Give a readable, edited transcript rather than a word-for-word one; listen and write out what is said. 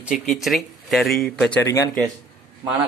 Kicrik-kicrik dari baja ringan guys. Mana